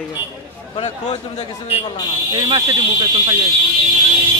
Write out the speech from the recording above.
পরে কই তুমি তো কিছু ইয়ে করলা না। এই মাসে দিমু বেতন পাই।